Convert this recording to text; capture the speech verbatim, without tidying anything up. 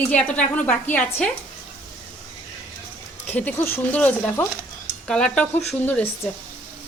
এই যে এতটা এখনো বাকি আছে। খেতে খুব সুন্দর হয়েছে, দেখো কালারটাও খুব সুন্দর এসছে।